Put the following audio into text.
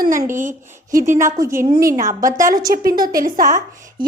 ఉందండి. ఇది నాకు ఎన్ని అబద్ధాలు చెప్పిందో తెలుసా?